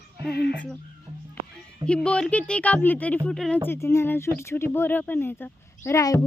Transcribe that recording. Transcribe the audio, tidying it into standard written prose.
ह्यांचं. ही बोर किती कापली तरी फुटूनच येते. ह्याला छोटी छोटी बोरं पण येतात. रायबो.